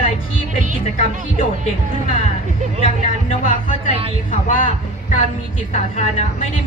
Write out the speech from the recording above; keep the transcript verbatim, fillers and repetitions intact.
อะไรที่เป็นกิจกรรมที่โดดเด่นขึ้นมา ดังนั้นนวาเข้าใจดีค่ะว่าการมีจิตสาธารณะไม่ได้